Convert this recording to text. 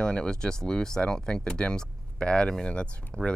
And it was just loose. I don't think the DIMM's bad. I mean, and that's really